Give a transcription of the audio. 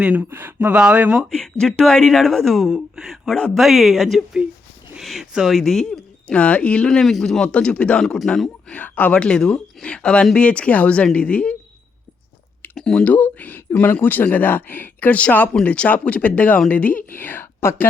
నేను. మా బావేమో జుట్టు ఐడి నడవదు, వాడు అబ్బాయే అని చెప్పి. సో ఇది ఈ ఇల్లు నేను మీకు మొత్తం చూపిద్దాం అనుకుంటున్నాను, అవ్వట్లేదు. 1 BHK house అండి ఇది. ముందు ఇప్పుడు మనం కూర్చున్నాం కదా, ఇక్కడ షాప్ ఉండేది. షాప్ కొంచెం పెద్దగా ఉండేది. పక్కన.